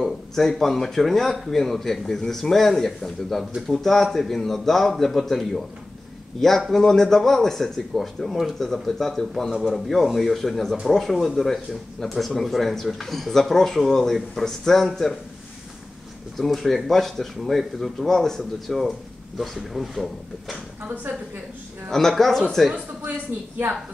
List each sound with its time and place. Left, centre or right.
0.0 s speech: centre
6.7 s speech: centre
16.3 s speech: centre
20.8 s a woman's voice: right
21.9 s speech: centre